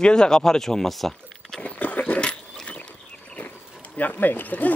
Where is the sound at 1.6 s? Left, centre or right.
Left.